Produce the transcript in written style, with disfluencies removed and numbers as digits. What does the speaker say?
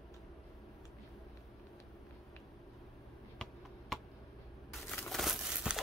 (no speech)